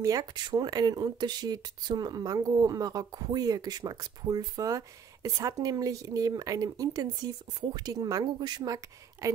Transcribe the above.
Merkt schon einen Unterschied zum Mango Maracuja Geschmackspulver. Es hat nämlich neben einem intensiv fruchtigen Mango-Geschmack ein